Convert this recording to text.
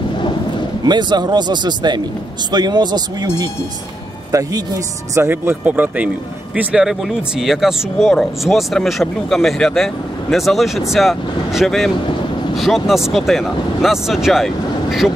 Ми загроза системі, стоїмо за свою гідність та гідність загиблих побратимів. Після революції, яка суворо з гострими шаблюками гряде, не залишиться живим жодна скотина. Нас саджають, щоб